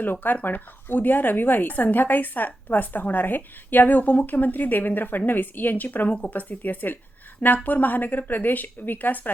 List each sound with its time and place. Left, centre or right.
0.0 s speech: left